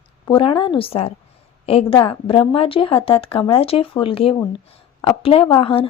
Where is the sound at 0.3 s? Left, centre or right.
Left.